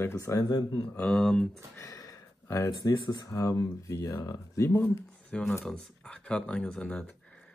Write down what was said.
Dank fürs Einsenden. Und als nächstes haben wir Simon. Simon hat uns 8 Karten eingesendet.